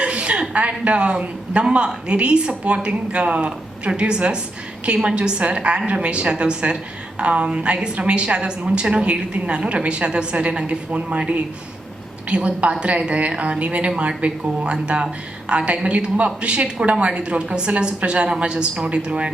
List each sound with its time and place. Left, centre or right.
0.0 s a sound: right
0.9 s a woman's voice: right
12.3 s a woman's voice: right